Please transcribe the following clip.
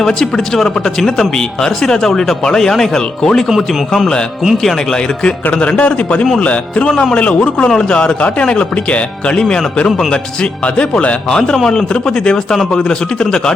வச்சு பிடிச்சிட்டு வரப்பட்ட சின்ன தம்பி, அரிசி ராஜா உள்ளிட்ட பல யானைகள் கோழிக்கமுத்தி முகாம்ல கும்கி யானைகளா இருக்கு. கடந்த 2013 திருவண்ணாமலையில ஊருக்குள்ள நுழைஞ்ச 6 காட்டு யானைகளை பிடிக்க களிம் யானை பெரும் பங்காற்றுச்சு. அதே போல ஆந்திர மாநிலம் திருப்பதி தேவஸ்தானம் பகுதியில சுற்றி திரிந்த காட்டு